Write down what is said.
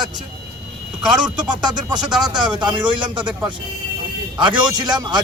যাচ্ছে। তো কারুর তো তাদের পাশে দাঁড়াতে হবে, তো আমি রইলাম তাদের পাশে, আগেও ছিলাম, আজ।